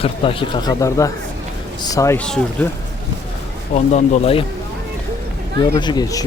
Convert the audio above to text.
40 dakika kadar da say sürdü. Ondan dolayı yorucu geçiyor.